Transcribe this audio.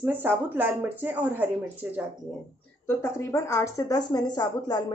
इसमें साबुत लाल मिर्चें और हरी मिर्चें जाती हैं। तो तकरीबन 8 से 10 मैंने साबुत लाल।